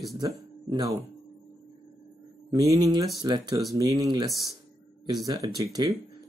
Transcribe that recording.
Is the noun. Meaningless letters, meaningless is the adjective.